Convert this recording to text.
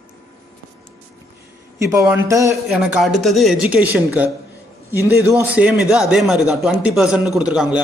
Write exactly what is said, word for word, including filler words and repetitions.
இப்போ வந்துட்டு எனக்கு அடுத்தது எஜுகேஷனுக்கு இந்த இதுவும் சேம், இது அதே மாதிரி தான் டுவெண்ட்டி பர்சன்ட்னு கொடுத்துருக்காங்களே.